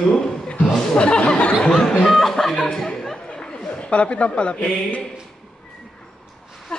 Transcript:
Ilan sige. Palapit ng palapit. A.